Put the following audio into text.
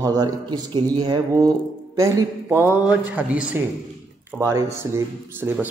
2021 के लिए है। वो पहली 5 हदीसें हमारे सिलेबस।